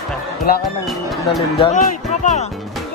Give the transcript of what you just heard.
Wala ka nang dalhin dyan. Uy, tropa!